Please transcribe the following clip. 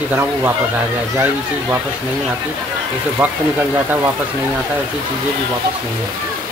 तरह वो वापस आ गया। जाई हुई चीज़ वापस नहीं आती, जैसे वक्त निकल जाता है वापस नहीं आता, ऐसी चीज़ें भी वापस नहीं आती।